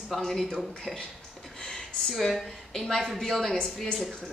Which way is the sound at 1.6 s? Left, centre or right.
Centre.